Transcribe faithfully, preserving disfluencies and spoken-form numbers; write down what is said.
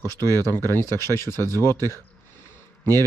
Kosztuje tam w granicach sześciuset złotych. Nie